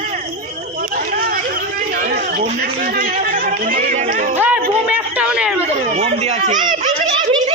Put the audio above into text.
Bomb একটাও নেই এর ভেতরে। বোম দিয়ে আছে।